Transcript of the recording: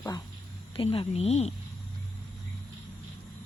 เปล่าเป็นแบบนี้